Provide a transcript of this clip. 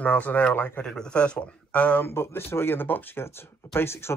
Miles an hour like I did with the first one. But this is what you get in the box. You get a basic sort